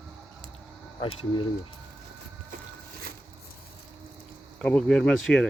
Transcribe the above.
Açtığım yerim yok. Kabuk vermesi gerek.